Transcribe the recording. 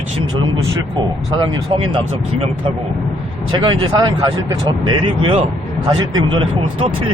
짐 저 정도 싣고 사장님 성인 남성 2명 타고, 제가 이제 사장님 가실 때 저 내리고요. 가실 때 운전해 보면 또 틀릴.